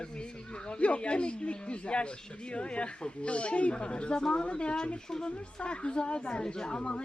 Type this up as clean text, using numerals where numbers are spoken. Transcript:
Yok, emeklilik güzel. Yaş gidiyor ya. Şey var. Zamanı değerli kullanırsak güzel bence ama.